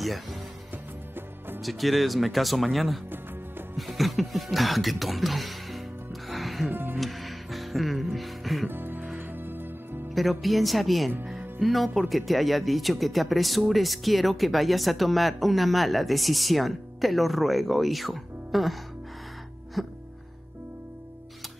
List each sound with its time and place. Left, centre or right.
0.0 s speech: centre
1.6 s speech: centre
6.7 s music: right
7.0 s music: centre
8.6 s music: right
10.1 s speech: centre